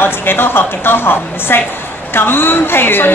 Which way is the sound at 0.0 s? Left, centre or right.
Left.